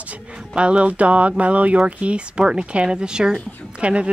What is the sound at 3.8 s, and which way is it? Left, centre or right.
Speech, right.